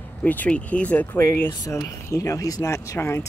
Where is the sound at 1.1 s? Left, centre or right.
Left.